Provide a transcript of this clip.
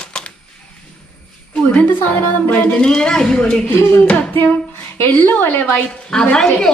ഓ, ഇതെന്ത് സാധനമാണ്? വഴുതനങ്ങയുടെ അരി പോലെ. സത്യം, എള്ളു പോലെ വൈറ്റ്. അതായത്.